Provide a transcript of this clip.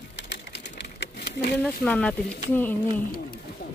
Malinas mana tiltsi ini.